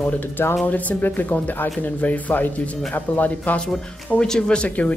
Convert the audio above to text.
Order to download it, simply click on the icon and verify it using your Apple ID password or whichever security.